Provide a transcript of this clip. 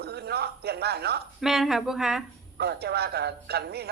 อื่นเนาะ เพื่อนบ้านเนาะ แม่นค่ะปู่คะ เออ แต่ว่าก็คันมี